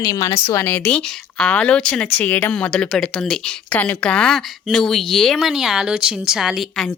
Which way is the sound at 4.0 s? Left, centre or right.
Centre.